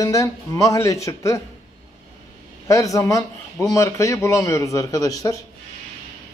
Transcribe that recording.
Mahle çıktı. Her zaman bu markayı bulamıyoruz arkadaşlar.